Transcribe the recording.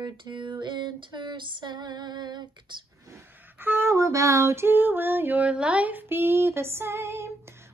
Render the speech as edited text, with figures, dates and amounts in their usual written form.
Do intersect. How about you? Will your life be the same?